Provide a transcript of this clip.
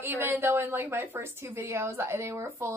Even though in like my first two videos they were full